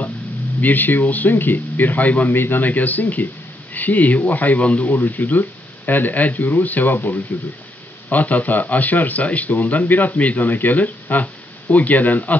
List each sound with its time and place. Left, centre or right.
0.6 s a man's voice: left
2.3 s a man's voice: left
2.6 s a man's voice: left
4.9 s a man's voice: left
8.1 s a man's voice: left